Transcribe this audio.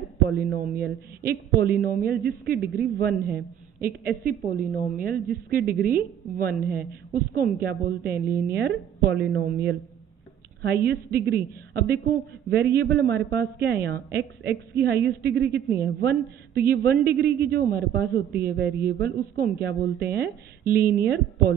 Polynomial. एक polynomial जिसकी degree 1 है, एक ऐसी पॉलिनोमियल जिसकी डिग्री 1 है, उसको हम क्या बोलते हैं? Linear polynomial. Highest degree, अब देखो वेरिएबल हमारे पास क्या है यहाँ, x, x की हाईएस्ट डिग्री कितनी है? 1। तो ये 1 डिग्री की जो हमारे पास होती है वेरिएबल, उसको हम क्या बोलते हैं? लीनियर।